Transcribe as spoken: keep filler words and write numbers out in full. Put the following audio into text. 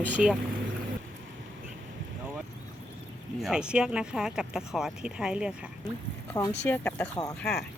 เชือก นี่เหรอ ใส่เชือกนะคะกับตะขอที่ท้ายเรือค่ะ คล้องเชือกกับตะขอค่ะ